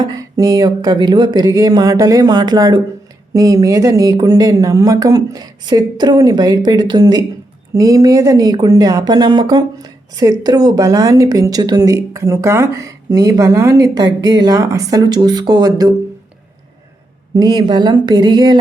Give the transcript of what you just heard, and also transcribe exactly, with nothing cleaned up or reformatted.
నీ యొక్క విలువ పెరిగే మాటలే మాట్లాడు. నీ మీద నీకుండే నమ్మకం శత్రువుని భయపెడుతుంది. నీ మీద నీకుండే అపనమ్మకం శత్రువు బలాన్ని పెంచుతుంది. కనుక నీ బలాన్ని తగ్గేలా అస్సలు చూసుకోవద్దు. నీ బలం పెరిగేలా.